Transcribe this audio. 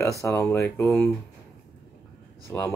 Assalamualaikum. Selamat.